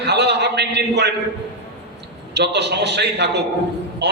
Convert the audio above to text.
হালাল হারাম মেনটেন করেন, যত সমস্যাই থাকুক।